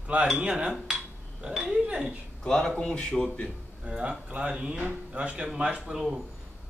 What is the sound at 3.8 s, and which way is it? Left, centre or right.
Speech, right.